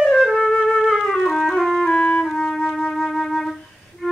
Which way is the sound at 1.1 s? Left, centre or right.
Centre.